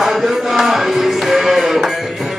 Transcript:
राजताई से।